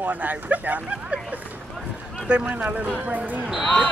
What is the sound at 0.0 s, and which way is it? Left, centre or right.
Speech, right.